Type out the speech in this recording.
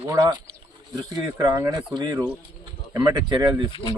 కూడా దృష్టికి తీసుకురాగానే సుధీరు ఎమ్మటే చర్యలు తీసుకుండు.